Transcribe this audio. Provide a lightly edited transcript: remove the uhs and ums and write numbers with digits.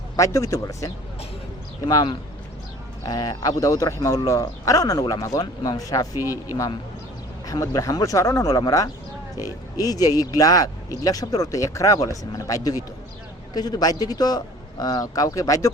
বাধ্যকৃত বলেছেন। ইমাম আবু দাউদ রহিমাহুল্লাহ, আরও অন্যান্য উলামাগণ, ইমাম শাফি, ইমাম আহমদ বিন হাম্বল সহ আরও অন্যান্য উলামারা যে এই যে ইগলাক, ইগলাক শব্দের অর্থ একরা বলেছেন, মানে বাধ্যকৃত। কেউ যদি বাধ্যকৃত কাউকে বাধ্য।